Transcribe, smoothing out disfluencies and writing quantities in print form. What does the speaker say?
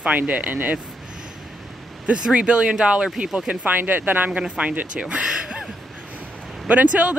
Find it. And if the $3 billion people can find it, then I'm going to find it too. But until